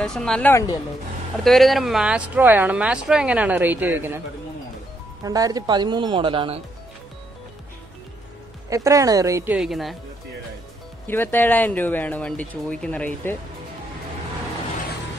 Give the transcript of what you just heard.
അത്യാവശ്യം നല്ല വണ്ടിയല്ലേ? അടുത്ത് വരുന്നൊരു മാസ്ട്രോയാണ്. മാസ്ട്രോ എങ്ങനെയാണ് റേറ്റ് ചോദിക്കുന്നത്? 2013 മോഡലാണ്. എത്രയാണ് റേറ്റ് ചോദിക്കുന്നത്? 27,000 രൂപയാണ് വണ്ടി ചോദിക്കുന്ന റേറ്റ്.